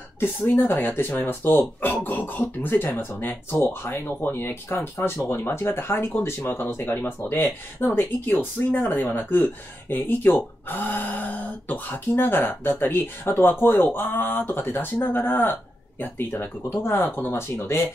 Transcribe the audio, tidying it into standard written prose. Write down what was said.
って吸いながらやってしまいますと、ゴーゴーってむせちゃいますよね。そう、肺の方にね、気管支の方に間違って入り込んでしまう可能性がありますので、なので、息を吸いながらではなく、息をはーっと吐きながらだったり、あとは声をあーとかって出しながらやっていただくことが好ましいので、